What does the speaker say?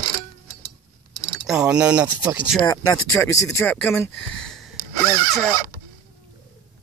Oh no, not the fucking trap. Not the trap. You see the trap coming? Get out of the trap.